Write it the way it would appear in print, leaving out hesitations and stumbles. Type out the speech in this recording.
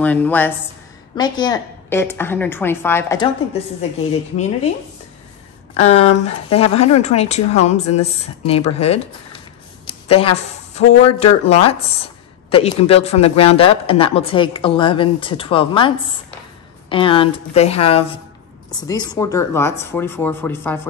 West, making it 125. I don't think this is a gated community. They have 122 homes in this neighborhood. They have 4 dirt lots that you can build from the ground up, and that will take 11 to 12 months. And they have, so these 4 dirt lots, 44, 45,